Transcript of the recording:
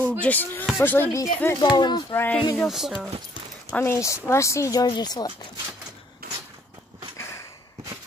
Just mostly be football and friends. So, I mean, let's see George's flip.